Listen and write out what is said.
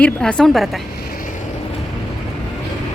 ನೀರು ಸೌಂಡ್ ಬರುತ್ತೆ.